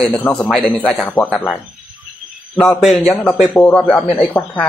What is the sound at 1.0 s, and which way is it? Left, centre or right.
Speech, centre.